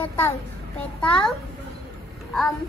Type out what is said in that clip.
ទៅពេលទៅអឹម។